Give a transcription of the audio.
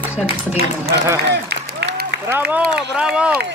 شاد الخضيرة. Bravo, bravo.